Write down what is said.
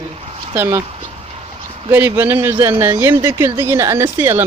Tamam. Garibanın üzerinden yem döküldü, yine annesi yalan.